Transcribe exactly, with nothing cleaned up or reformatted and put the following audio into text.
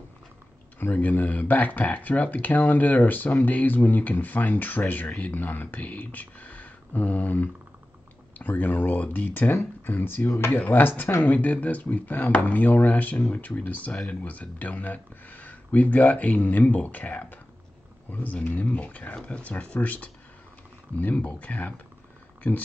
We're gonna backpack. Throughout the calendar, there are some days when you can find treasure hidden on the page. Um, we're gonna roll a D ten and see what we get. Last time we did this, we found a meal ration, which we decided was a donut. We've got a nimble cap. What is a nimble cap? That's our first nimble cap.